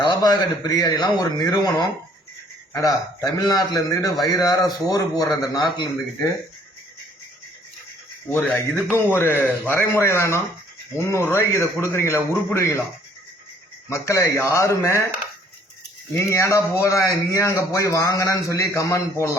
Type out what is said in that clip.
தலப்பாக்கட்டு பிரியாணிலாம் ஒரு நிறுவனம். அடா, தமிழ்நாட்டில் இருந்துக்கிட்டு வயிறார சோறு போடுற இந்த நாட்டில் இருந்துக்கிட்டு ஒரு இதுக்கும் ஒரு வரைமுறை வேணாம். 300 ரூபாய்க்கு இதை கொடுக்குறீங்களா, உருப்பிடுவீங்களா? மக்களை யாருமே நீங்கள் ஏன்டா போற, நீ ஏன் அங்கே போய் வாங்கினன்னு சொல்லி கமெண்ட் போடலாம்.